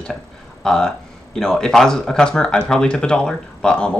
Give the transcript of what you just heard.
Tip. You know, if I was a customer, I'd probably tip $1, but a